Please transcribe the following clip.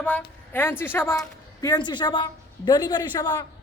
সেবা, এএনসি সেবা, পিএনসি সেবা, ডেলিভারি সেবা।